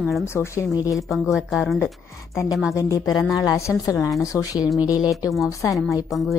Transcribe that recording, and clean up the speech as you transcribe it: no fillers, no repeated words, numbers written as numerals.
Social മീഡിയയിൽ പങ്കുവെക്കാറുണ്ട്. തന്റെ മകന്റെ പിറന്നാൾ ആശംസകളാണ് സോഷ്യൽ മീഡിയയിൽ ഏറ്റവും അവസാനമായി പങ്കുവെച്ചത്.